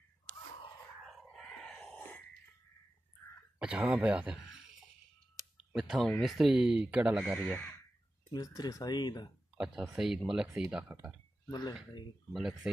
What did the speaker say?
اچھا ہاں بھائی، آہدے اتھاں مستری کیڑھا لڳا رہیا ہے؟ مستری سعید۔ اچھا، سعید، ملک سعید آکھا کر۔ ملک سعید۔ ملک سعید۔